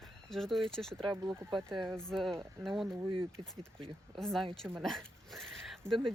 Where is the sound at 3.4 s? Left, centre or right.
Centre.